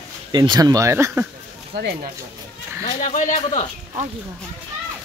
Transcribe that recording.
Tension भएर। कहिले आएको त? अघि।